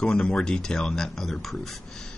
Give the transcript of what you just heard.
Go into more detail in that other proof.